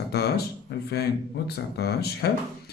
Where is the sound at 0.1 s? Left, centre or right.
Left.